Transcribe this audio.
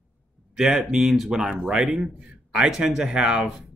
That means when I'm writing, I tend to have